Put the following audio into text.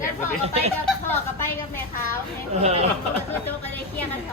แล้วพ่อก็ไปกับแม่ขาว คือโจ๊กก็ได้เคลียร์กัน